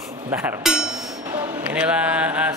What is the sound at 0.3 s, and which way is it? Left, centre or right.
Mantra, centre.